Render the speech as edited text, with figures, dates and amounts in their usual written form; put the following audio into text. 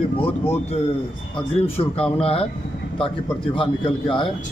बहुत बहुत अग्रिम शुभकामना है ताकि प्रतिभा निकल के आए।